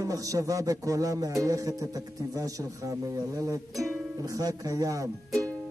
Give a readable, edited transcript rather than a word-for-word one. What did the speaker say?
מחשבה בקולה מהלכת את הכתיבה שלך, מייללת, אינך קיים.